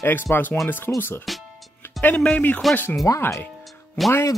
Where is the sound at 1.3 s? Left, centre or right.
Centre.